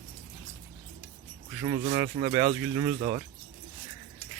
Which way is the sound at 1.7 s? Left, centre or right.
Right.